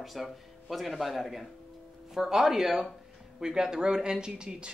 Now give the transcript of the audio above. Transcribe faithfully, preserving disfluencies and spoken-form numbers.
So wasn't gonna buy that again. For audio, we've got the Rode N G T two.